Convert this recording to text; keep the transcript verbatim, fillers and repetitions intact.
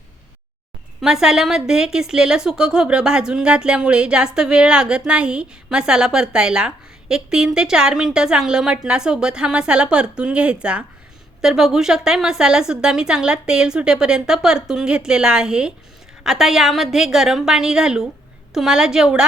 मसाल्यामध्ये किसलेलं सुकं खोबरं भाजून घातल्यामुळे जास्त वेळ लागत नाही मसाला परतायला. एक तीन ते चार मिनटं चांगलं मटणासोबत हा मसाला परतून घ्यायचा. तर बघू शकताय मसालासुद्धा मी चांगला तेल सुटेपर्यंत परतून घेतलेला आहे. आता यामध्ये गरम पाणी घालू. तुम्हाला जेवढा